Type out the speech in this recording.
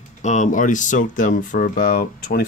Already soaked them for about 25